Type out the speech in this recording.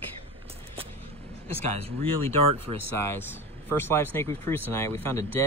This guy is really dark for his size. First live snake we've cruised tonight. We found a dead